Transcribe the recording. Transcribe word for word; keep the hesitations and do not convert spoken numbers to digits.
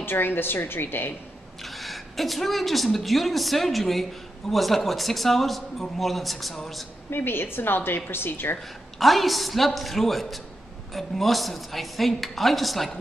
During the surgery day? It's really interesting, but during the surgery, it was like what, six hours or more than six hours? Maybe it's an all-day procedure. I slept through it. Uh, Most of, I think, I just like.